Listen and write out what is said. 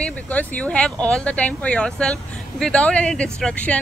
Because you have all the time for yourself without any distraction.